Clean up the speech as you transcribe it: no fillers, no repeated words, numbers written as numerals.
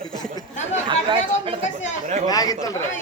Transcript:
ಮ್ಯಾಗಿತ್ತಲ್ರಿ.